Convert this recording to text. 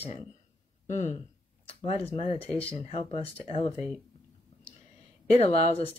Why does meditation help us to elevate? It allows us